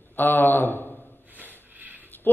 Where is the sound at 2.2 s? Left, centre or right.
Left.